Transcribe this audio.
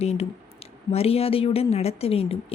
வேண்டும். மரியாதையுடன் நடத்த வேண்டும்.